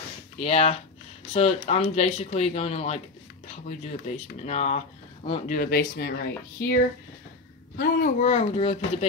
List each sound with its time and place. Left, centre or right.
0.4 s speech: left
5.6 s speech: left
8.2 s speech: left